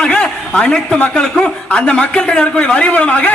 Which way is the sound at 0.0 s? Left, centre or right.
Centre.